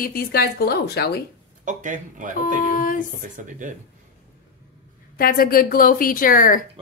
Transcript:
If these guys glow, shall we? Okay. Well, I hope they do. That's what they said they did. That's a good glow feature.